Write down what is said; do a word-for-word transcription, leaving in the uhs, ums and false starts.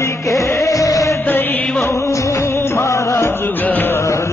దైవం మహారాజుగారు.